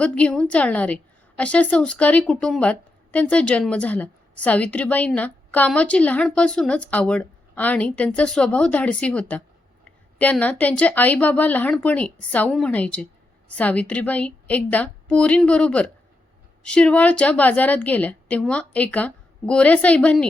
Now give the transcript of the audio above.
घेऊन चालणारे अशा संस्कारी कुटुंबात त्यांचा जन्म झाला. सावित्रीबाईंना कामाची लहानपासूनच आवड आणि त्यांचा स्वभाव धाडसी होता. त्यांना त्यांचे आई-बाबा लहानपणी साऊ म्हणायचे. सावित्रीबाई एकदा पोरींबरोबर शिरवाळच्या बाजारात गेल्या तेव्हा एका गोऱ्या साहेबांनी.